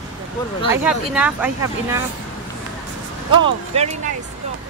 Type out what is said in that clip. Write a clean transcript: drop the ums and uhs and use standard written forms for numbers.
I have enough. I have enough. Oh, very nice. Look.